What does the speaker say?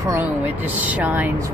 Chrome. It just shines.